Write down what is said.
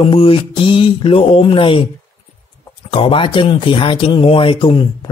10 kilo ohm này có 3 chân thì hai chân ngoài cùng.